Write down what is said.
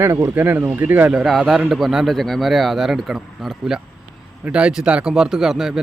കൊടുക്കാനാണ് നോക്കിയിട്ട് കാര്യമില്ല. ഒരു ആധാരമുണ്ട് പൊന്നാന്റെ ചങ്ങായിമാരെ, ആധാരം എടുക്കണം, നടക്കൂല. എന്നിട്ട് അയച്ച് തലക്കം പുറത്ത് കടന്ന്.